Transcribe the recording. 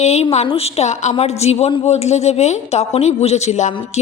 এই মানুষটা আমার জীবন বদলে দেবে তখনই বুঝেছিলাম।